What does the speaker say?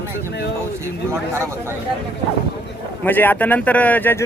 Plot खराब होत चालले. म्हणजे आता नंतर ज्या.